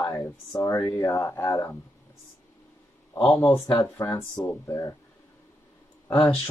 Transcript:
Sorry, Adam. Almost had Franzull there.